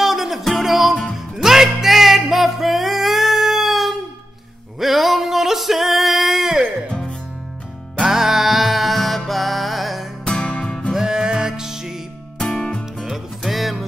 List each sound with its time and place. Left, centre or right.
0.0 s music: centre
6.9 s music: centre
8.0 s music: centre
10.2 s music: centre
10.9 s music: centre
12.4 s music: centre
13.0 s music: centre